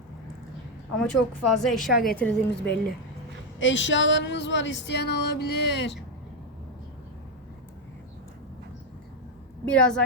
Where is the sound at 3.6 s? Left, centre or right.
Left.